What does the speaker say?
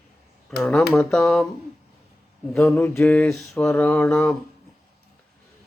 பிரணமதாம் தனுஜேஸ்வராணாம்.